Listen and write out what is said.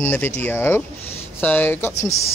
In the video. So got some.